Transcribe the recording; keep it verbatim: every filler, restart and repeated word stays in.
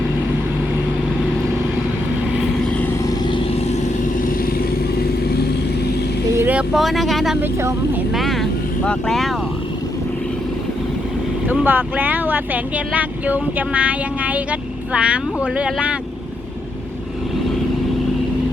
สี่เรือโป๊ะนะคะท่านผู้ชมเห็นไหมบอกแล้ว ตุ้มบอกแล้วว่าแสงเทียนลากจูงจะมายังไงก็สามหัวเรือลาก